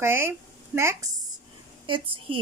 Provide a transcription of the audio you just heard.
Okay, next, it's here.